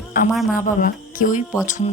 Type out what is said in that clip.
আমার মা বাবা কেউই পছন্দ।